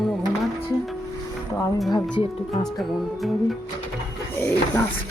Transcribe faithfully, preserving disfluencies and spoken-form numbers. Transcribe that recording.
ঘুমাচ্ছে, তো আমি ভাবছি একটু কাঁচটা বন্ধ করে দিই। এই কাঁচটা।